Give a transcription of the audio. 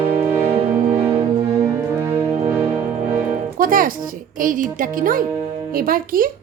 কোথায় আসছে? এই রিডটা কি নয়? এবার কি?